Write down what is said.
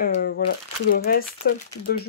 Voilà tout le reste. Donc je